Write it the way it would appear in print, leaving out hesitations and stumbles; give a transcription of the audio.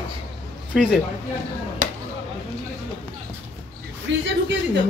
ফ্রিজে। ফ্রিজে ঢুকিয়ে দিতে।